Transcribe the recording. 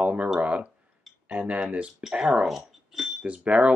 Polymer rod. And then this barrel. This barrel.